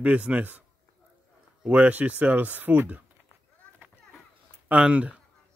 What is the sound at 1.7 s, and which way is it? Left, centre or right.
Speech, right.